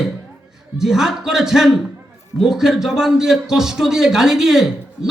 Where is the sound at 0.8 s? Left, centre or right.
Centre.